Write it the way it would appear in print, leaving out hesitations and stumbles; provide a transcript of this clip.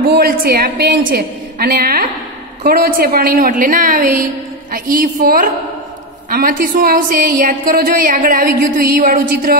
બોલ છે, આ પેન છે અને આ ઘડો છે પાણીનો, એટલે ના આવે ઈ. આ ઈ ફોર આમાંથી શું આવશે? યાદ કરો જોઈએ, આગળ આવી ગયું હતું ઈ વાળું ચિત્ર.